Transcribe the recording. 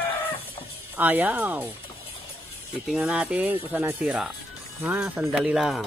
Ayaw. Titingnan natin kung saan ang sira. Ha, sandali lang.